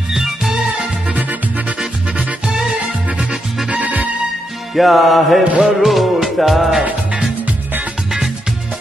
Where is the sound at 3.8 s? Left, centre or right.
Right.